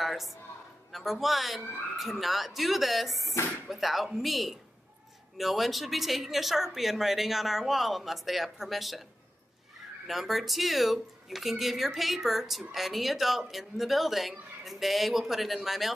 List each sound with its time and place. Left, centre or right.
0.0 s a sound: centre
0.9 s speech: centre
10.0 s speech: centre